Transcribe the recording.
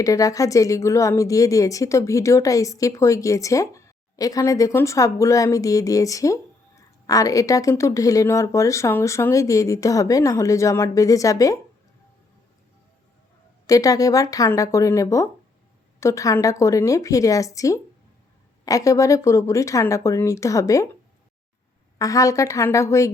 কেটে রাখা জেলিগুলো আমি দিয়ে দিয়েছি। তো ভিডিওটা স্কিপ হয়ে গিয়েছে। এখানে দেখুন সবগুলো আমি দিয়ে দিয়েছি। আর এটা কিন্তু ঢেলে নেওয়ার পরে সঙ্গে সঙ্গেই দিয়ে দিতে হবে, না হলে জমাট বেঁধে যাবে। তো এটাকে এবার ঠান্ডা করে নেব। তো ঠান্ডা করে নিয়ে ফিরে আসছি। একেবারে পুরোপুরি ঠান্ডা করে নিতে হবে। হালকা ঠান্ডা হয়ে।